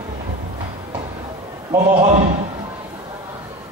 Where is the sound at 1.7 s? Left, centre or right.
Right.